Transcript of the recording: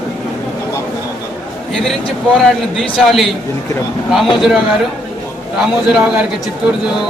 ఎదిరించి పోరాడిన దీశాలి రామోజీరావు గారు. రామోజీరావు గారికి చిత్తూరు